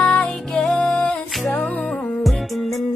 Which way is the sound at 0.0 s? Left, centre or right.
Left.